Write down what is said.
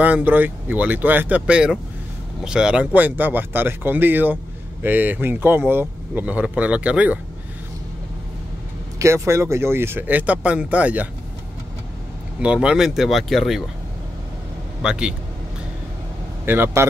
Android, igualito a este, pero como se darán cuenta, va a estar escondido, es muy incómodo, lo mejor es ponerlo aquí arriba. ¿Qué fue lo que yo hice? Esta pantalla normalmente va aquí arriba, va aquí, en la parte